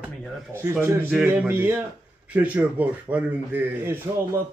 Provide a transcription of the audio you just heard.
Mirë, po. Shyqyr që je mirë. Shyqyr bosh, faleminderit. Inshallah.